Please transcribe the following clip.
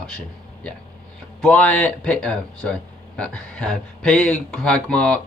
Yeah. Peter Kragmark.